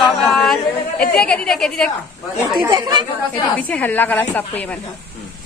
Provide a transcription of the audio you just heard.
एती देख, एती देख, एती देख। एती पीछे हल्ला करत सब कोई मन।